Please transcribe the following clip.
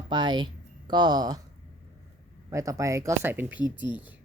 ไปก็ใบต่อไปก็ใส่เป็น PG.